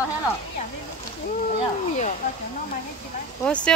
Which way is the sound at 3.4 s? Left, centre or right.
Centre.